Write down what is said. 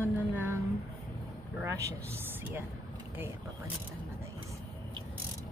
Ano ng rashes. Yan. Kaya papalitan na, guys.